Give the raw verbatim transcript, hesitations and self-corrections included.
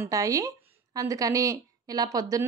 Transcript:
ఉంటాయి. అందుకని ఇలా పొద్దున్న.